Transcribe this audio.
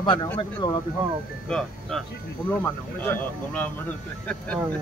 Kumlou man nang mei. Kumlou man.